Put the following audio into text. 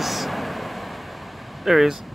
There he is.